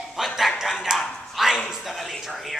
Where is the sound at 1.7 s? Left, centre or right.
Centre.